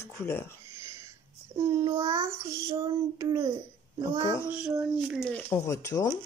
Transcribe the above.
Couleur. Noir, jaune, bleu. Noir, jaune, bleu. On retourne.